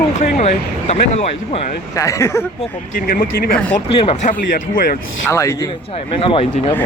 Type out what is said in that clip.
งเคร่งอะไร แต่แม่งอร่อยชิบหาย ใช่ พวกผมกินกันเมื่อกี้นี่แบบซดเกลี้ยงแบบแทบเลียถ้วย อร่อยจริง ใช่แม่งอร่อยจริงๆครับผม